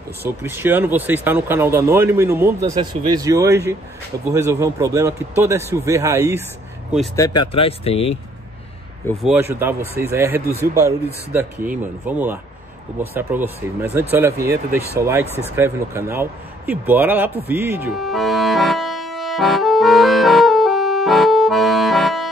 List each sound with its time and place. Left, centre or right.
0.4 s speech: centre
7.2 s speech: centre
9.0 s speech: centre
15.2 s speech: centre
15.5 s speech: centre
17.5 s accordion: centre